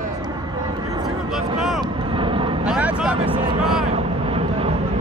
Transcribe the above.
YouTube, let's go! Like, comment, subscribe.